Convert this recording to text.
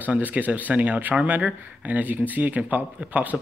So in this case, I'm sending out Charmander, and as you can see, it pops up.